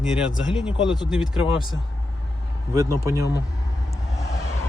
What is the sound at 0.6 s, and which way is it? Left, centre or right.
Speech, left.